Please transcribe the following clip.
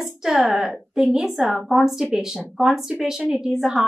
Next thing is constipation. Constipation, it is a